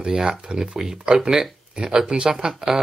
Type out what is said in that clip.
The app, and if we open it, it opens up.